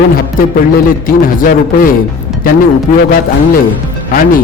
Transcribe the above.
2 हप्ते पडलेले 3000 रुपये त्यांनी उपयोगात आणले आणि.